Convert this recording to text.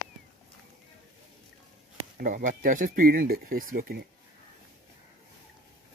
കണ്ടോ? അപ്പോൾ അത്യാവശ്യം സ്പീഡുണ്ട് ഫേസ് ലോക്കിന്.